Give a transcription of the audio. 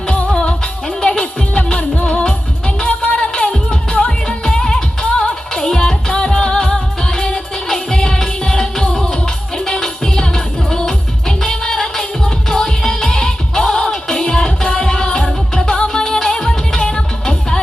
എന്റെ ഹൃത്തിലമർന്നു, എന്നെ മറന്നെങ്ങും പോയിടല്ലേ ഓ തയ്യാറത്താരാ. കാനനത്തിൽ വേട്ടയാടി നടന്നു, എന്റെ ഹൃത്തിലമർന്നു, എന്നെ മറന്നെങ്ങും പോയിടല്ലേ ഓ തയ്യാറത്താരാ. സർവപ്രഭാമയനെ വന്നിടേണം.